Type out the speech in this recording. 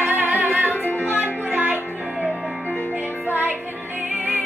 What would I give if I could live?